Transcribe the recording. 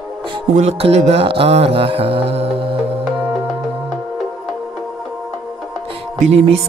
والقلب راحة بالمسك.